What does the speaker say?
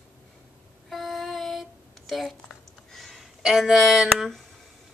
Right there. And then